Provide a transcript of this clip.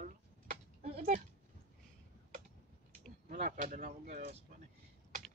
Ang iba. Malakad na lang ako gano'n sa pan eh.